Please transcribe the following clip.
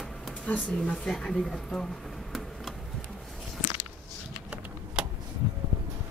あ、すいません。ありがとう。